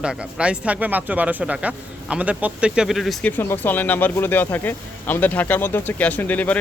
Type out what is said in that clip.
টাকা। প্রাইস থাকবে মাত্র 1200 টাকা। আমাদের প্রত্যেকটা ভিডিও ডিসক্রিপশন বক্সে অনলাইন নাম্বারগুলো দেওয়া থাকে। আমাদের ঢাকার মধ্যে হচ্ছে cash on delivery.